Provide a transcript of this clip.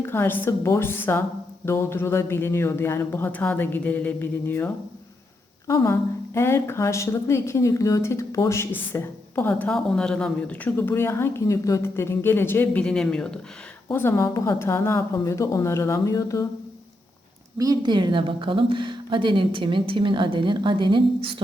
Karşısı boşsa doldurulabiliyordu. Yani bu hata da giderilebiliyor. Ama eğer karşılıklı iki nükleotit boş ise bu hata onarılamıyordu. Çünkü buraya hangi nükleotitlerin geleceği bilinemiyordu. O zaman bu hata ne yapamıyordu? Onarılamıyordu. Bir diğerine bakalım. Adenin, timin, timin, adenin, adenin, sitozin.